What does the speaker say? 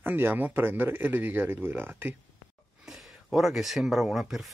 Andiamo a prendere e levigare i due lati. Ora che sembra una perfetta